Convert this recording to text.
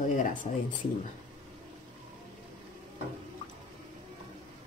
De grasa de encima.